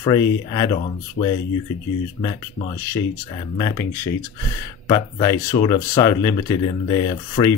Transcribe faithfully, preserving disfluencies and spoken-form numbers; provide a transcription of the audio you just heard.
Free add-ons where you could use MapsMySheets and Mapping Sheets, but they sort of so limited in their free.